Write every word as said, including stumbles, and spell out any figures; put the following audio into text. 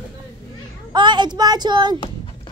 Alright, it's my turn.